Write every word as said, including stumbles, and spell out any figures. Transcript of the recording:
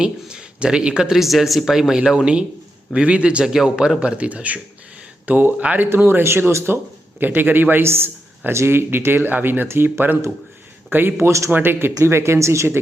જ્યારે એકત્રીસ જેલ સિપાહી મહિલાઓની વિવિધ જગ્યાઓ પર ભરતી થશે. તો આ રીતનું રહેશે દોસ્તો. કેટેગરી વાઇઝ હજી ડિટેલ આવી નથી, પરંતુ કઈ પોસ્ટ માટે કેટલી વેકેન્સી છે તે.